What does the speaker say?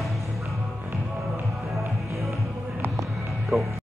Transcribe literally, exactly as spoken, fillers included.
Go.